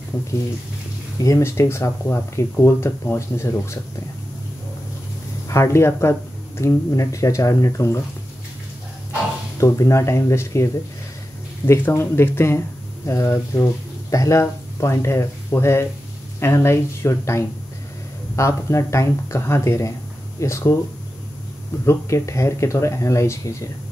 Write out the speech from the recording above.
क्योंकि ये मिस्टेक्स आपको आपके गोल तक पहुंचने से रोक सकते हैं। हार्डली आपका 3 मिनट या 4 मिनट लूँगा, तो बिना टाइम वेस्ट किए हुए देखते हैं। जो पहला पॉइंट है वो है analyse your time. आप अपना टाइम कहाँ दे रहे हैं, इसको रुक के ठहर के थोड़ा एनालाइज कीजिए।